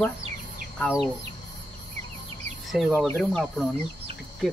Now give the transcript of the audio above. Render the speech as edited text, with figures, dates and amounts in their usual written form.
ଆଉ ସେ ବାବଦରେ ମୁଁ ଆପଣମାନଙ୍କୁ ଟିକେ।